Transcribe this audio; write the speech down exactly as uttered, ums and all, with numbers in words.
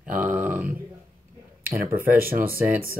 Um, in a professional sense.